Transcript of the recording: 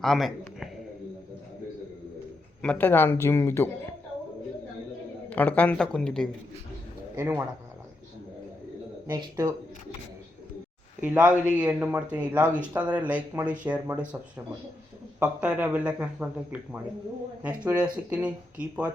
ಆಮೆ ಮತ್ತು ನಾನು ಜಿಮ್ ಇದು ನೋಡ್ಕೊಂತ ಕುಂತಿದ್ದೀವಿ, ಏನೂ ಮಾಡೋಕ್ಕಾಗಲ್ಲ. ನೆಕ್ಸ್ಟು ಈ ವ್ಲಾಗ್ ಇಲ್ಲಿಗೆ ಎಂಡ್ ಮಾಡ್ತೀನಿ. ಈ ವ್ಲಾಗ್ ಇಷ್ಟ ಆದರೆ ಲೈಕ್ ಮಾಡಿ, ಶೇರ್ ಮಾಡಿ, ಸಬ್ಸ್ಕ್ರೈಬ್ ಮಾಡಿ, ಪಕ್ಕ ಇರೋ bell icon click ಮಾಡಿ. ನೆಕ್ಸ್ಟ್ ವೀಡಿಯೋ ಸಿಗ್ತೀನಿ. Keep watch.